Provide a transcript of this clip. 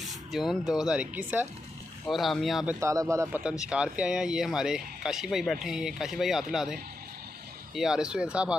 जून 2021 है और हम यहाँ पे ताला वाला पतन शिकार पे आए हैं। ये हमारे काशी भाई बैठे हैं, ये काशी भाई हाथ ला दें, ये आरिफ सुहेल साहब।